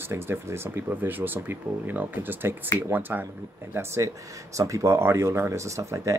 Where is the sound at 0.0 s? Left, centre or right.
Right.